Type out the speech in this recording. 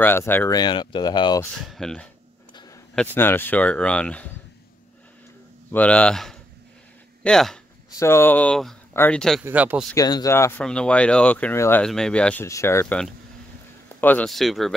Breath, I ran up to the house, and that's not a short run. But yeah, so I already took a couple skins off from the white oak and realized maybe I should sharpen. Wasn't super